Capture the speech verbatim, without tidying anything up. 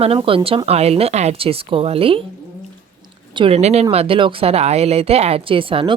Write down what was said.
మనం కొంచెం ఆయిల్ని యాడ్ చేసుకోవాలి. చూడండి, నేను మధ్యలో ఒకసారి ఆయిల్ అయితే యాడ్ చేశాను.